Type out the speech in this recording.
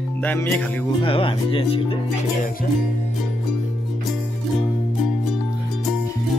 दामी खालको गुफा हो। हामी चाहिँ छिर्दै छिर्दै छ।